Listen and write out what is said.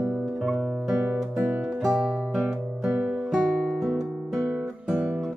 (no speech)